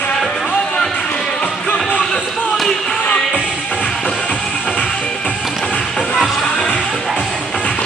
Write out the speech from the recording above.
Come on, let's party up!